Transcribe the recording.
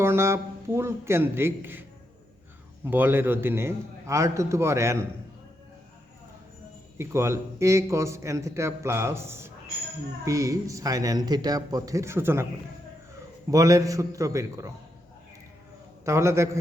কণা পুল কেন্দ্রিক বলের অধীনে R to the power n equal A cos n theta plus B sine n theta পথের সূচনা করে বলের সূত্র বের করো। তাহলে দেখো।